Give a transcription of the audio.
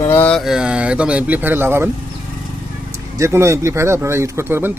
আপনারা একদম এমপ্লিফায়ারে লাগাবেন, যে কোনো এমপ্লিফায়ারে আপনারা ইউজ করতে পারবেন।